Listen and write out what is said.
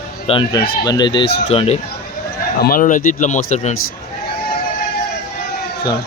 రండి ఫ్రెండ్స్, బండి అయితే చూడండి. అమ్మాయిలు అయితే ఇట్లా మోస్తారు ఫ్రెండ్స్. చూడండి.